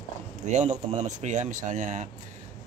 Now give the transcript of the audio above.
Itu ya untuk teman-teman ya, misalnya.